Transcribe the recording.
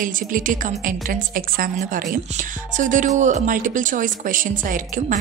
Eligibility cum entrance exam എന്ന് പറയും. So ഇതൊരു multiple choice questions ആയിരിക്കും.